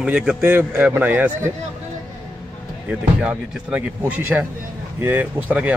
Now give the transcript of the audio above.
हमने ये गत्ते बनाए हैं इसके। ये देखिए आप, ये जिस तरह की पोशिश है ये उस तरह के।